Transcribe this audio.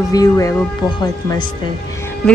View है वो बहुत मस्त है।